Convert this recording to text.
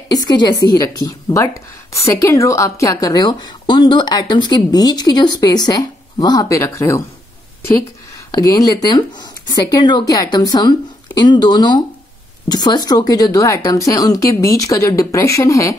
इसके जैसी ही रखी, but second row आप क्या कर रहे हो, उन दो एटम्स के बीच की जो स्पेस है वहां पे रख रहे हो। ठीक, अगेन लेते हैं हम सेकेंड रो के एटम्स, हम इन दोनों फर्स्ट रो के जो दो एटम्स हैं उनके बीच का जो डिप्रेशन है।